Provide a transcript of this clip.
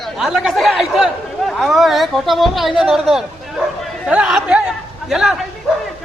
आलं कसं काय इथं? अहो, हे खोटं बोल राहिले धडधड. चला आप याला.